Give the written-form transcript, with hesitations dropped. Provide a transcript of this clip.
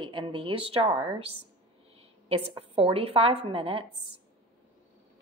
In these jars is 45 minutes.